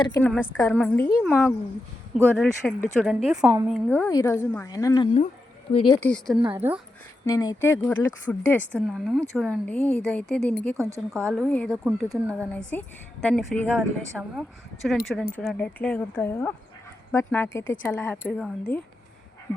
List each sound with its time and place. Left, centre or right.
0.2 s a woman's voice: centre
4.0 s a woman's voice: centre
6.0 s speech: centre
7.3 s a woman's voice: centre
10.8 s speech: centre
11.1 s a woman's voice: centre